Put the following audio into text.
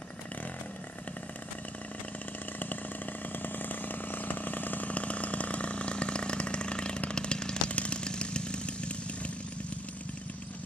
(no speech)